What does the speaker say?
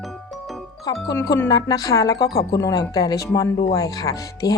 ขอบคุณคุณนัทนะคะ แล้วก็ขอบคุณโรงแรมแกรนด์ริชมอนด์ด้วยค่ะ ที่ให้